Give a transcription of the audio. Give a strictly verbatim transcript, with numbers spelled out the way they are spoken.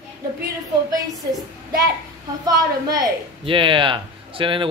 The beautiful vases that her father made. Yeah. Serena.